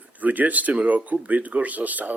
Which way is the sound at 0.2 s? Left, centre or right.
Right.